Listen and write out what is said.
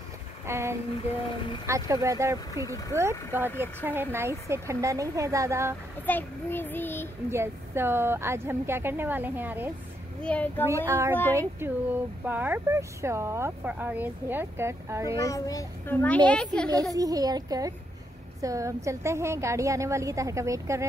And आज का weather pretty good, बहुत ही अच्छा है, नाइस है, ठंडा नहीं है ज़्यादा। It's like breezy. Yes, so आज हम क्या करने वाले हैं Aris? We are going to barber shop for Ari's haircut. Ari's messy haircut. So हम चलते हैं, गाड़ी आने वाली है, ताहिर का वेट कर रहे हैं।